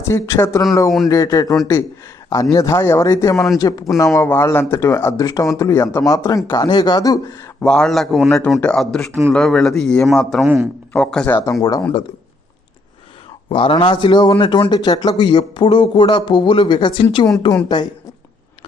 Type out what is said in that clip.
కాశీక్షేత్రంలో ఉండేటటువంటి అన్యథా ఎవరైతే మనం చెప్పుకున్నామో వాళ్ళంతటి అదృష్టవంతులు ఎంత మాత్రం కానే కాదు. వాళ్లకు ఉన్నటువంటి అదృష్టంలో వీళ్ళది ఏమాత్రం 1% కూడా ఉండదు. వారణాసిలో ఉన్నటువంటి చెట్లకు ఎప్పుడూ కూడా పువ్వులు వికసించి ఉంటూ ఉంటాయి.